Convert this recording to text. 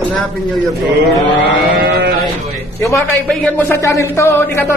Happy New Year po. Yung mga kaibigan mo sa channel to, di ka to.